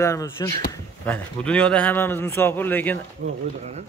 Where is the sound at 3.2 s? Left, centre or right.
Right.